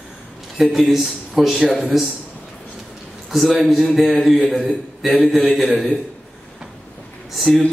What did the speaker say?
Hepiniz hoş geldiniz. Kızılay'ımızın değerli üyeleri, değerli delegeleri, sivil